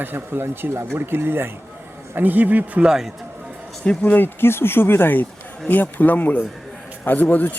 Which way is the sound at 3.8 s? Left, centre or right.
Centre.